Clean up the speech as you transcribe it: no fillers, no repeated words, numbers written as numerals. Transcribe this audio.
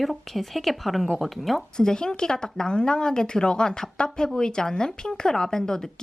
이렇게 3개 바른 거거든요. 진짜 흰기가 딱 낭낭하게 들어간 답답해 보이지 않는 핑크 라벤더 느낌.